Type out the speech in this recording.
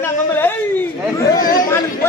ஏய்.